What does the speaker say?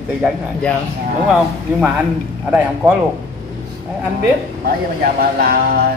Tư vấn rồi. Dạ. Đúng không? Nhưng mà anh ở đây không có luôn. Đấy, anh biết. Bởi vì bây giờ là.